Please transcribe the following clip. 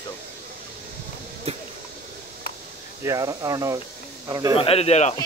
Yeah, I don't know. I don't know. Edit that out.